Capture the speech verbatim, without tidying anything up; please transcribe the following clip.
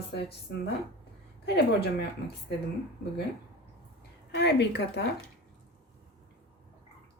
Açısından kare borcamı yapmak istedim bugün. Her bir kata.